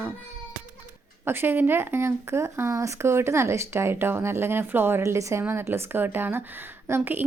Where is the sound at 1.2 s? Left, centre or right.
Right.